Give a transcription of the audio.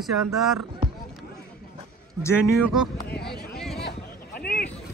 शानदार जेएनयू को।